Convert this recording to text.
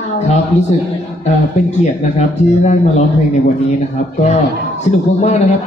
ครับรู้สึกเป็นเกียรตินะครับที่ได้มาร้องเพลงในวันนี้นะครับ ก็สนุกมากๆนะครับ